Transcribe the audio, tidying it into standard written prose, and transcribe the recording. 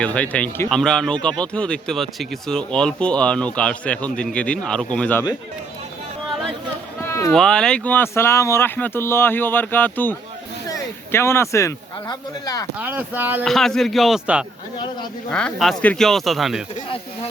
ভাই, thank you. আমরা নৌকা পথেও দেখতে পাচ্ছি কিছু অল্প নৌকা আসছে, এখন দিনকে দিন আরো কমে যাবে। ওয়ালাইকুম আসসালাম ওয়া রাহমাতুল্লাহি ওয়া বারাকাতু। কেমন আছেন? আলহামদুলিল্লাহ। আজকের কি অবস্থা? আজকের কি অবস্থা ধানের?